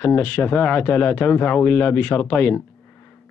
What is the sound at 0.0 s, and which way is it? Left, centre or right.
Speech, left.